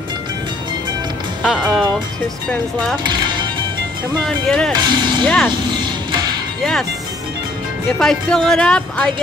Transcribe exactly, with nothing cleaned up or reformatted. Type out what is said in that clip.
Uh-oh, two spins left. Come on, get it. Yes. Yes. If I fill it up, I get